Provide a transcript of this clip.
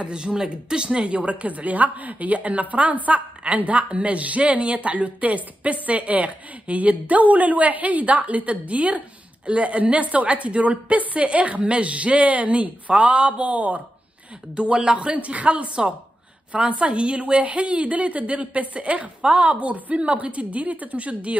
هاد الجملة قداش هي وركز عليها، هي ان فرنسا عندها مجانية تاع le test PCR، هي الدولة الوحيدة اللي تدير الناس توعات يديروا ال PCR مجاني فابور. الدول الآخرين تيخلصوا، فرنسا هي الوحيدة اللي تدير ال PCR فابور، فين ما بغيتي ديري تتمشي ديري.